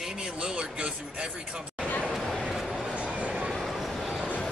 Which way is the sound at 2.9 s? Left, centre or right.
Right.